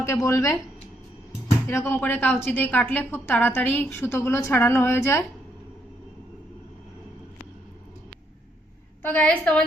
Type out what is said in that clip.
আমাকে বলবে। এরকম করে কাউচি দিয়ে কাটলে খুব তাড়াতাড়ি সুতোগুলো ছাড়ানো হয়ে যায়। তো গাইস, তোমাদের।